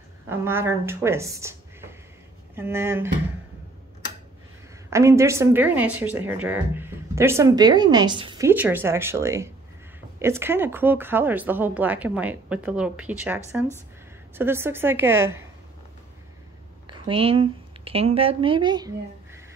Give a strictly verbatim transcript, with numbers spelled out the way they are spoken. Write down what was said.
A modern twist. And then, I mean, there's some very nice, here's the hairdryer. There's some very nice features, actually. It's kind of cool colors, the whole black and white with the little peach accents. So this looks like a queen, king bed, maybe? Yeah.